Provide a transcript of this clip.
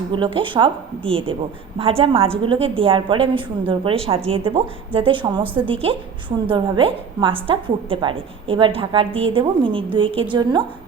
মাছগুলোকে সব দিয়ে দেব। ভাজা মাছগুলোকে দেওয়ার পরে আমি সুন্দর করে সাজিয়ে দেব, যাতে সমস্ত দিকে সুন্দরভাবে মাছটা ফুটতে পারে। এবার ঢাকা দিয়ে দেবো মিনিট দুয়েকের জন্য।